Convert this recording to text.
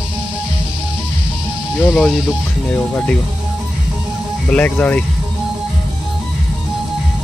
यो लो जी look ने गाड़ी को ब्लैक जाली।